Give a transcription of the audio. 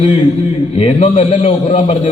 എന്നൊന്നല്ലല്ലോ ഖുർആൻ പറഞ്ഞത്.